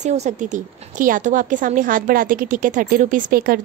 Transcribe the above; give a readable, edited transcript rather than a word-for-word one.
हो सकती थी कि या तो वो आपके सामने हाथ बढ़ाते कि ठीक है 30 रुपीज़ पे कर।